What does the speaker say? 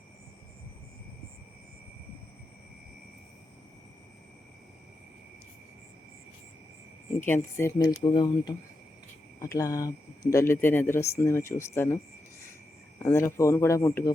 ఇంకెంతసేపు మెలకుగా ఉంటాం. అట్లా దొల్లితే నిద్ర వస్తుందేమో చూస్తాను. అందులో ఫోన్ కూడా ముట్టుకో.